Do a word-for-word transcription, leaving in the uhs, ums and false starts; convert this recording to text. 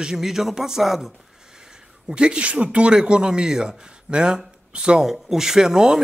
De mídia no passado. O que que estrutura a economia, né? São os fenômenos.